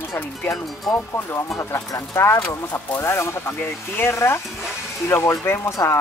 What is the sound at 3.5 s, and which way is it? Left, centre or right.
Speech, left.